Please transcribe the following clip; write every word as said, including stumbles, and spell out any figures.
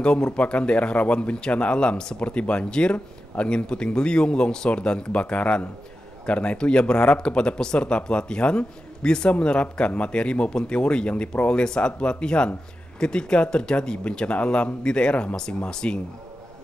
Sanggau merupakan daerah rawan bencana alam seperti banjir, angin puting beliung, longsor, dan kebakaran. Karena itu ia berharap kepada peserta pelatihan bisa menerapkan materi maupun teori yang diperoleh saat pelatihan ketika terjadi bencana alam di daerah masing-masing.